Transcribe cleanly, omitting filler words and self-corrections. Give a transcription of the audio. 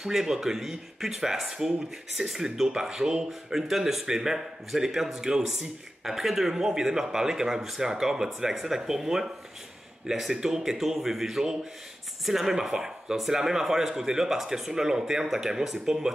Poulet brocoli, plus de fast-food, 6 litres d'eau par jour, une tonne de suppléments, vous allez perdre du gras aussi. Après 2 mois, vous viendrez me reparler comment vous serez encore motivé avec ça. Fait que pour moi, la céto, keto, vévéjo, c'est la même affaire. Donc, c'est la même affaire de ce côté-là parce que sur le long terme, tant qu'à moi, c'est pas